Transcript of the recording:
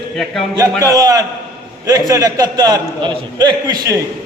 51, 61, 71, 2100.